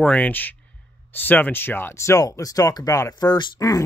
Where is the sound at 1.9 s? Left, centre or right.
Left.